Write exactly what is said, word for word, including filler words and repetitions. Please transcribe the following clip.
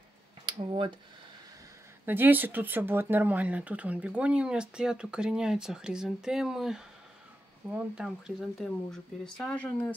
Вот. Надеюсь, и тут все будет нормально. Тут вон бегонии у меня стоят, укореняются хризантемы. Вон там хризантемы уже пересажены.